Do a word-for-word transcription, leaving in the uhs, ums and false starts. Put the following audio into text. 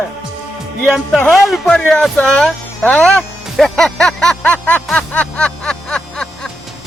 ಎಂತಹ ವಿಪರ್ಯಾಸ, ಆ?